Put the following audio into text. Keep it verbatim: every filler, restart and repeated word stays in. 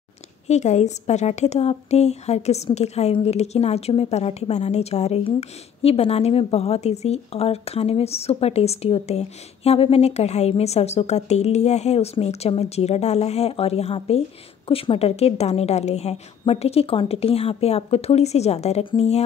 Hey guys, पराठे तो आपने हर किस्म के खाए होंगे, लेकिन आज जो मैं पराठे बनाने जा रही हूँ ये बनाने में बहुत इजी और खाने में सुपर टेस्टी होते हैं। यहाँ पे मैंने कढ़ाई में सरसों का तेल लिया है, उसमें एक चम्मच जीरा डाला है और यहाँ पे कुछ मटर के दाने डाले हैं। मटर की क्वांटिटी यहाँ पे आपको थोड़ी सी ज़्यादा रखनी है।